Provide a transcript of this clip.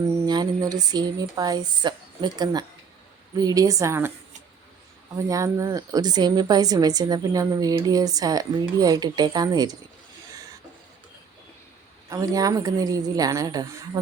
ഞാനിന്നൊരു സേമിയ പായസം വെക്കുന്ന വീഡിയോസാണ്. അപ്പോൾ ഞാൻ ഒരു സേമിയ പായസം വെച്ചെന്നാൽ പിന്നെ ഒന്ന് വീഡിയോ ആയിട്ട് ഇട്ടേക്കാമെന്ന് കരുതി. അപ്പോൾ ഞാൻ വെക്കുന്ന രീതിയിലാണ് കേട്ടോ. അപ്പോൾ.